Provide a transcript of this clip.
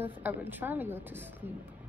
I've been trying to go to sleep.